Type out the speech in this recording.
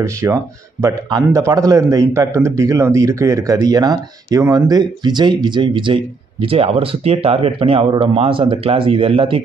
விஷயம். பட் அந்த படத்தில் இருந்த இம்பேக்ட் வந்து பிகிலில் வந்து இருக்கவே இருக்காது. ஏன்னா இவங்க வந்து விஜய் விஜய் விஜய் விஜய் அவரை சுற்றியே டார்கெட் பண்ணி அவரோட மாஸ், அந்த கிளாஸ், இது எல்லாத்தையும்.